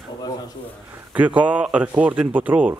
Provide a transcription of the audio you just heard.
Ky ka rekordin botëror.